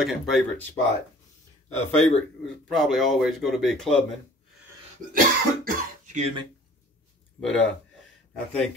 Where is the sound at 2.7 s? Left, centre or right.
Centre.